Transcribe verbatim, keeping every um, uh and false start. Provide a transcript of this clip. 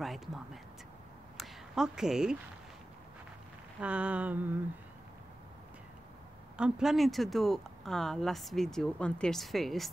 Right moment. Okay. Um, I'm planning to do a last video on thirty-first.